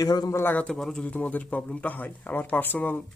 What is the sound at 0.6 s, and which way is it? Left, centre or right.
Speech, centre.